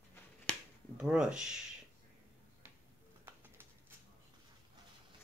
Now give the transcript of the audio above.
Brush.